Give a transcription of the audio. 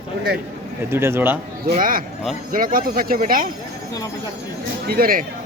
এই দুইটা জোড়া। জোড়া? হ্যাঁ। জোড়া কত চাচ্ছ বেটা? কি করে?